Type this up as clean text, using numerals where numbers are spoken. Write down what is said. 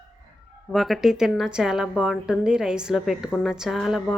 ఒకటి తిన్నా చాలా బాగుంటుంది, రైస్లో పెట్టుకున్న చాలా బాగుంటుంది.